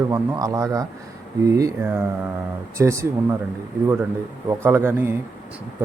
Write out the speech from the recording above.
One అలాగా ఇది చేసి ఉన్నారండి. ఇది కూడా అండి ఒకళ్ళు కానీ.